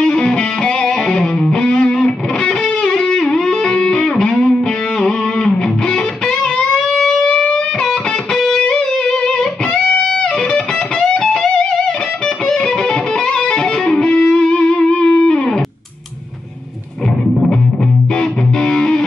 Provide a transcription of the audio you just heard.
(no speech)